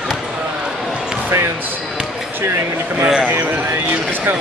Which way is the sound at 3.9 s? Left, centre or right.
Right.